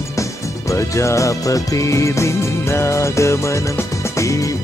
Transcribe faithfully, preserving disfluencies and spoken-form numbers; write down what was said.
പ്രജാപതി നിന്നാഗമനം. ഈ.